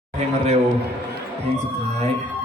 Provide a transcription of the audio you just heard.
เพลงเร็ว เพลงสุดท้าย